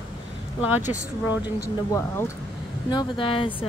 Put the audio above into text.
Largest rodent in the world. And over there's